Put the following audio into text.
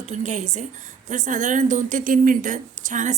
परतून घ्यायचे. तर साधारण 2 ते 3 मिनटात छान.